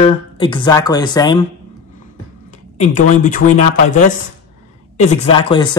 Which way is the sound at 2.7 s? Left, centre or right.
Centre.